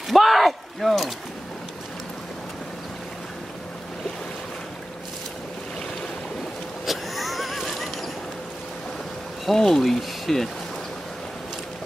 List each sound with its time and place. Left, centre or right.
0.1 s speech: centre
6.9 s a sound: centre
9.5 s speech: centre